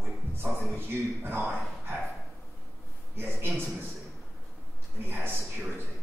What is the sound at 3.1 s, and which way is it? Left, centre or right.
Speech, right.